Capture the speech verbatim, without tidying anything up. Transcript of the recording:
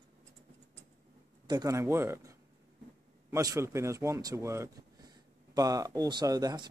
They're gonna work. Most Filipinos want to work, but also they have to.